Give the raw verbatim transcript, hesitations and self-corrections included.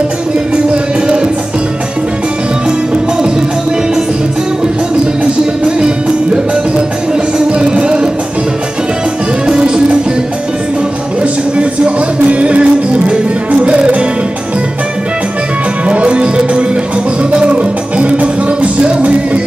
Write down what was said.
الروايات الله يخلي لي صحتي ويخلي لي جيبي يا ما تعطيني الروايات. يا شريكي واش بغيتو عمي وهاني وهاني هاي تاكل اللحم خضر والبخر بالشاوي.